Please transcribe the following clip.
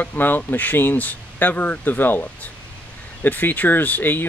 Mount machines ever developed. It features a